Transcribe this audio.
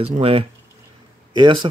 Não é. Essa